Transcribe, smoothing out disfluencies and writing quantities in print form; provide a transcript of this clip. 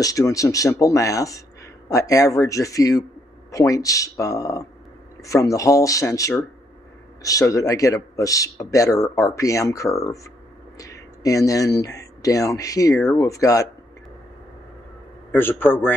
Just doing some simple math. I average a few points from the Hall sensor so that I get a better RPM curve. And then down here we've got, there's a program.